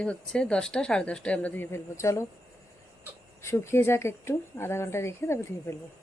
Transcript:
হচ্ছে 10টা, 10:30টায় আমরা ধুয়ে ফেলবো। চলো শুকিয়ে যাক একটু, আধা ঘন্টা রেখে তারপর ধুয়ে ফেলবো।